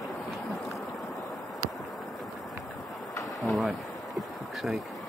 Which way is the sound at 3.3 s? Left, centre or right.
Centre.